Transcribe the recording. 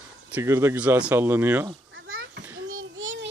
Tiger da güzel sallanıyor. Baba.